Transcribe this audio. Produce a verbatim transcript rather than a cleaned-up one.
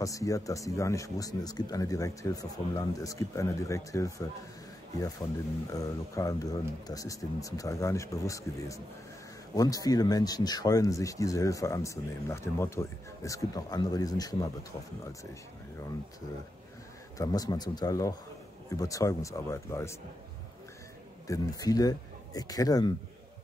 Passiert, dass sie gar nicht wussten, es gibt eine Direkthilfe vom Land, es gibt eine Direkthilfe hier von den äh, lokalen Behörden. Das ist denen zum Teil gar nicht bewusst gewesen. Und viele Menschen scheuen sich, diese Hilfe anzunehmen, nach dem Motto, es gibt noch andere, die sind schlimmer betroffen als ich. Und äh, da muss man zum Teil auch Überzeugungsarbeit leisten. Denn viele erkennen